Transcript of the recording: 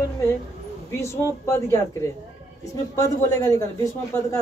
में 20वां पद ज्ञात करें। इसमें पद बोलेगा निकाल, 20वां पद का।